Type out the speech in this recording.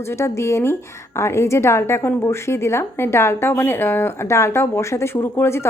পুজোটা দিয়ে নিই। আর এই যে ডালটা এখন বসিয়ে দিলাম, মানে ডালটাও বসাতে শুরু করেছি।